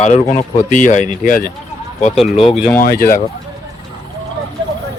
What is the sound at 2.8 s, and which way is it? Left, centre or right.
Speech, left.